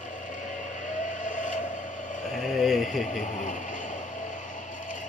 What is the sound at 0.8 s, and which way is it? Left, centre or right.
Vehicle, left.